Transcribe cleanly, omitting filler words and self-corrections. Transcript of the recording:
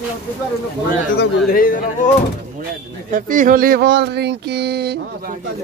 ମତେ ତ ଗୁନ୍ଧେଇ ଦେଲ ବୋ। Happy Holi ball Rinki.